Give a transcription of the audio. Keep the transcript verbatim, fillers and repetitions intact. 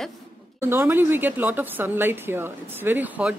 Normally we get a lot of sunlight here. It's very hot.